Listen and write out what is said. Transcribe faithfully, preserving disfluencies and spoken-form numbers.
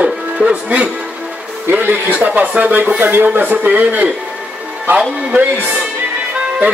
Osni, ele que está passando aí com o caminhão da C T M há um mês.